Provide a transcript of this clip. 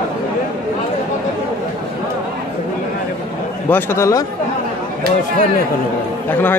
বয়স কত হলো? বয়স হয়নি এখনো। এখনো।